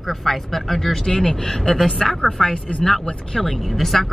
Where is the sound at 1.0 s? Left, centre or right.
Left.